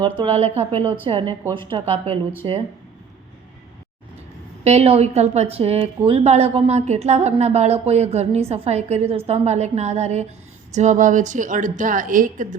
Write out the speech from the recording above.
વર્તુળાલેખ આપેલો છે અને કોષ્ટક આપેલું છે. પહેલો વિકલ્પ છે, કુલ બાળકોમાં કેટલા ભાગના બાળકોએ ઘરની સફાઈ કરી? તો સ્તંભ આલેખના આધારે જવાબ આવે છે અડધા, એક.